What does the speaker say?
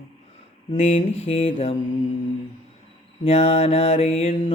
നിൻഹിതം ഞാനറിയുന്നു.